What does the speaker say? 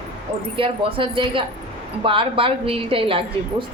ওদিকে আর বসার জায়গা, বারবার গ্রিলটাই লাগছে, বসতে।